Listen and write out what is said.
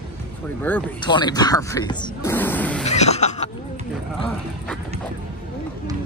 20 burpees. 20 burpees. Yeah.